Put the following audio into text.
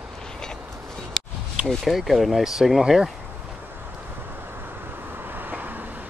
Okay, got a nice signal here.